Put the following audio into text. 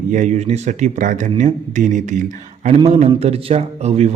या योजनेसाठी प्राधान्य देण्यात येईल आणि मग नंतरच्या.